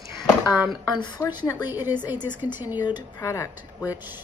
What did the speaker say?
Unfortunately, it is a discontinued product, which